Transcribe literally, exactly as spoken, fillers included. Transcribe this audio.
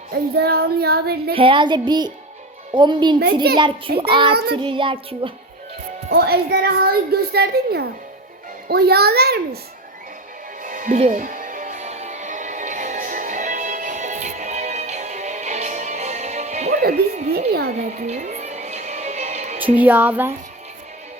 Ejderhanın yaverine. Herhalde bir on bin Mete, trilyar Q A ejderhanın- trilyar Q A. O ejderhayı gösterdin ya. O yavermiş. Biliyorum. Burada biz niye yaver diyoruz? Çünkü yaver.